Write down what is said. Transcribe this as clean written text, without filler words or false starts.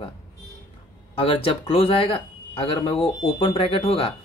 अगर जब क्लोज आएगा, अगर मैं वो ओपन ब्रैकेट होगा।